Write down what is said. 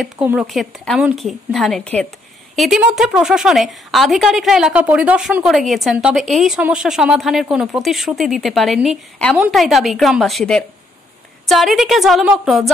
কুমড়ো ক্ষেত, এমনকি ধানের ক্ষেত। ইতিমধ্যে প্রশাসনে আধিকারিকরা এলাকা পরিদর্শন করে গিয়েছেন, তবে এই সমস্যা সমাধানের কোনো প্রতিশ্রুতি দিতে পারেননি, এমনটাই দাবি গ্রামবাসীদের। চারিদিকে জলমগ্ন।